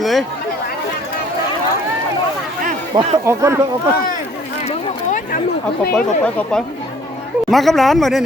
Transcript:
เลย ออกก่อน ออกก่อน เอาเข้าไป เข้าไป เข้าไป มากับหลานมาเนี่ย